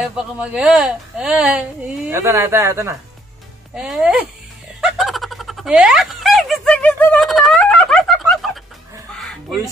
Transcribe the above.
Baka mag... Ito na, ito na, ito na. Eh. Gusto na lang.